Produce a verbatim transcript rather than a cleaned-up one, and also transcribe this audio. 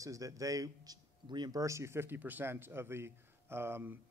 Is that they reimburse you fifty percent of the um,